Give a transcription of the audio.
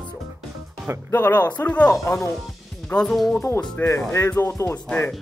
ですよ。だからそれが画像を通して、映像を通して、